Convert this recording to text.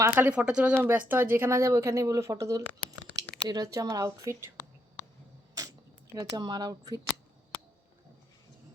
মা খালি ফটো তোলার জন্য ব্যস্ত হয়, যেখানে যাবো ওখানেই বলে ফটো তুল। এটা হচ্ছে আমার আউটফিট, এটা হচ্ছে আমার আউটফিট।